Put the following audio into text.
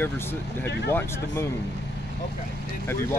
Have you watched the moon? Okay. Have you